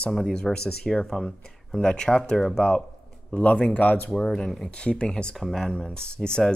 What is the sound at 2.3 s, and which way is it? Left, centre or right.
Speech, centre.